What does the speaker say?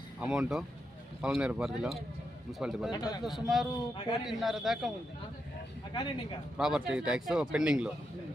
Amount Palamaner పరిధిలో, municipality పరిధిలో? సుమారు 1.5 కోటి దాకా ఉంది. ప్రాపర్టీ ట్యాక్స్ పెండింగ్లో.